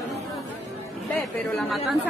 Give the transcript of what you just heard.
Ve, pero la matanza.